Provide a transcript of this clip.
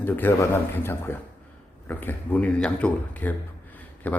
좀 개방감 괜찮고요. 이렇게 문이 양쪽으로 개방.